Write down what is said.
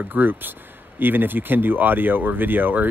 groups, even if you can do audio or video, or